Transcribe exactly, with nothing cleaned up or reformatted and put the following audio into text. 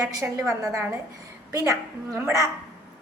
റിയാക്ഷനിൽ വന്നതാണ്. പിന്നെ നമ്മുടെ.